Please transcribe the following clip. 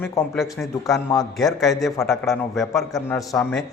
કોમ્પ્લેક્સની દુકાનમાં ગેરકાયદે ફટાકડાનો વેપાર કરનાર સામે.